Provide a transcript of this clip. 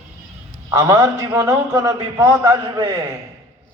আমার জীবনেও কোনো বিপদ আসবে।